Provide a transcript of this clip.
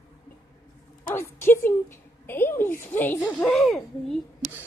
I was kissing Amy's face, apparently.